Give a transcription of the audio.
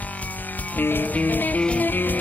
(no speech)